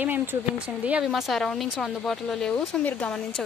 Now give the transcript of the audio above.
మేము చూపించింది అవి మా సరౌండింగ్స్లో అందుబాటులో లేవు. సో మీరు గమనించ.